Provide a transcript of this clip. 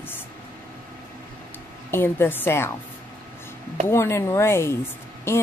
In the South. Born and raised in